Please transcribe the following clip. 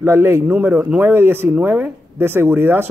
La ley número 919 de Seguridad.